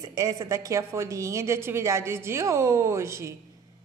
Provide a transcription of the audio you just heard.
Essa daqui é a folhinha de atividades de hoje.